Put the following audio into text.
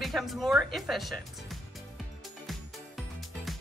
Becomes more efficient.